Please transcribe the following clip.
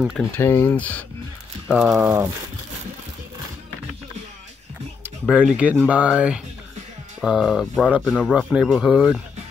Contains Barely Getting By, brought up in a rough neighborhood.